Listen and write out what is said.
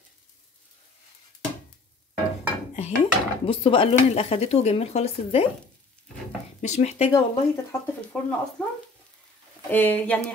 اهي بصوا بقى اللون اللي اخدته جميل خالص إزاي، مش محتاجه والله تتحط في الفرن أصلا. يعني.